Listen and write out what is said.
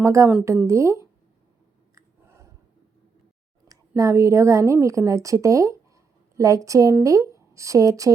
ఉంటుంది. నా వీడియో కానీ మీకు నచ్చితే లైక్ చేయండి, షేర్ చేయండి.